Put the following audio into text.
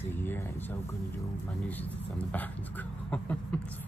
Hier zo kunnen doen, maar nu zit het aan de buitenkant.